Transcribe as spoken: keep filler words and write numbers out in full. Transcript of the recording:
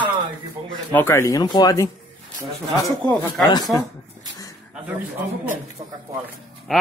Mas o Carlinho não pode, hein? Churrasco eu como, a carne só. A dor de estômago, Coca-Cola.